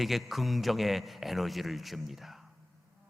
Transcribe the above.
긍정의 에너지를 줍니다.